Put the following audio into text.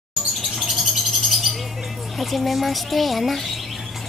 はじめましてやな。